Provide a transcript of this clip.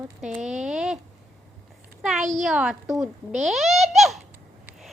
เต ใส่หยอดตุดเด้เด้.